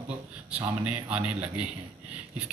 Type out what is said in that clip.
सामने आने लगे हैं। इसके।